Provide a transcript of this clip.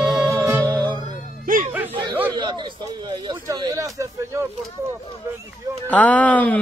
Sí, Señor. Cristo vive. Muchas gracias, Señor, por todas sus bendiciones. Amén.